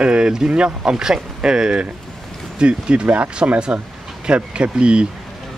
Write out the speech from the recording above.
Linjer omkring dit værk, som altså kan blive.